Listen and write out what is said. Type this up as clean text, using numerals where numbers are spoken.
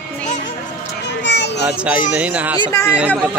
नहीं नहा सकते ना। अच्छा, ये नहीं नहा सकती हैं इनको।